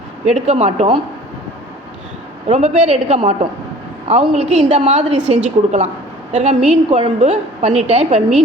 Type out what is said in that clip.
எடுக்க மாட்டோம், ரொம்ப பேர் எடுக்க மாட்டோம். அவங்களுக்கு இந்த மாதிரி செஞ்சு கொடுக்கலாம். பாருங்க, மீன் குழம்பு பண்ணிட்டேன். இப்போ மீன்.